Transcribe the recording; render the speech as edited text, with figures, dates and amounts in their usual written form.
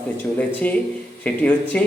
চলেছে, সেটি হচ্ছে।